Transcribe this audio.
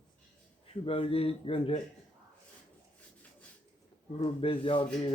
Şu bölgeyi ilk önce kuru bez yardımıyla.